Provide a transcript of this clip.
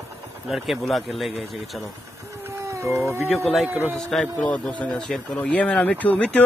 लड़के बुला के ले गए कि चलो। तो वीडियो को लाइक करो, सब्सक्राइब करो और दोस्तों के साथ शेयर करो। ये मेरा मिट्ठू, मिट्ठू।